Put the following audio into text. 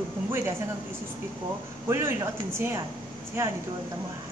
공부에 대한 생각도 있을 수도 있고, 월요일은 어떤 제안이 들어온다. 뭐.